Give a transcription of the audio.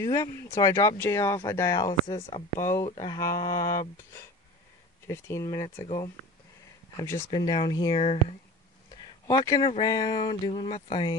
So I dropped Jay off at dialysis about 15 minutes ago. I've just been down here walking around doing my thing.